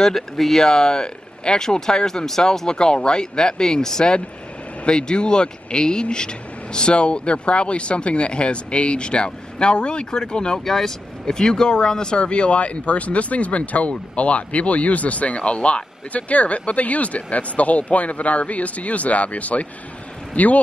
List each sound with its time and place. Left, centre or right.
0.0 s speech: centre
0.7 s speech: centre; by 20.5 s left